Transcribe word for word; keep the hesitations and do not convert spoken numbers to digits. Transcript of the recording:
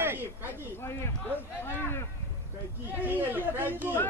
Входи, входи. Входи, Теле, входи.